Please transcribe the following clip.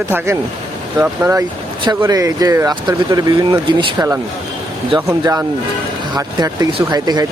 থাকেন তো আপনারা ইচ্ছা করে এই যে রাস্তার ভিতরে বিভিন্ন জিনিস ফেলান, যখন যান হাঁটতে হাঁটতে কিছু খাইতে খাইতে।